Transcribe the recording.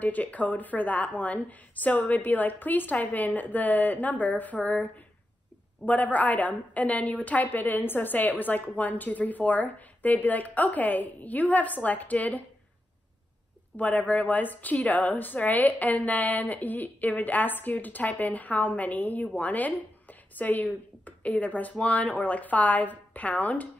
Digit code for that one. So it would be like, please type in the number for whatever item, and then you would type it in. So say it was like 1, 2, 3, 4. They'd be like, okay, you have selected whatever it was, Cheetos, right? And then it would ask you to type in how many you wanted. So you either press 1 or like 5 pound.